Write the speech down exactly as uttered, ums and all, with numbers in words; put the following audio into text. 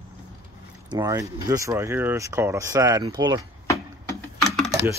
All right, this right here is called a siding puller. Just